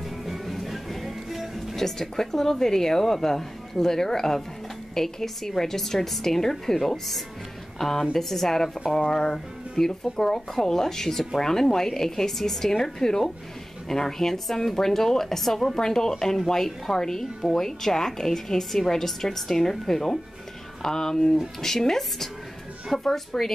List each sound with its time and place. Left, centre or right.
0.0 s music: centre
1.8 s speech: centre